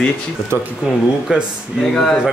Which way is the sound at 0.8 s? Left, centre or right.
Centre.